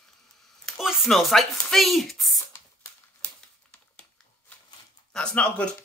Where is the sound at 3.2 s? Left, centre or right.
Centre.